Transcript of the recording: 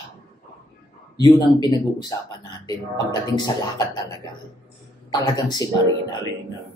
Yun ang pinag-uusapan natin pagdating sa lakad talaga. Talagang si Marina. Marina.